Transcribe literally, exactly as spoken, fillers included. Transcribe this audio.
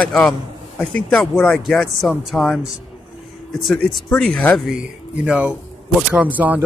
Um, I think that what I get sometimes, it's a, it's pretty heavy, you know, what comes onto